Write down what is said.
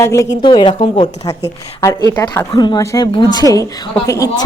লাগলে কিন্তু এরকম করতে থাকে। আর এটা ঠাকুর মশাই বুঝেই ওকে ইচ্ছে।